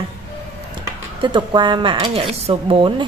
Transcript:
Tiếp tục qua mã nhẫn số 4 này.